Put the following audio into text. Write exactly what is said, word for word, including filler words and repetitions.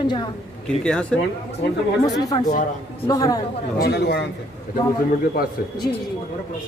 जहाँ। किनके यहाँ से? मुस्लिम फंड से, लोहारान। अच्छा, मुस्लिम के पास से। जी जी।